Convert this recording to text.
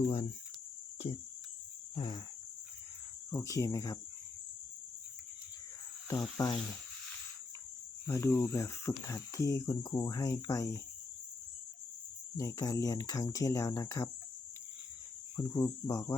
ส่วน7โอเคไหมครับ ต่อไป มาดูแบบฝึกหัดที่คุณครูให้ไป ในการเรียนครั้งที่แล้วนะครับ คุณครูบอกว่า